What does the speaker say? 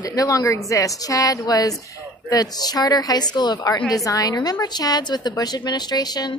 It no longer exists. CHADD was the Charter High School of Art and Design. Remember CHADD's with the Bush administration?